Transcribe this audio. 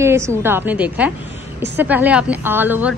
ये सूट आपने देखा है, इससे पहले आपने ऑल ओवर।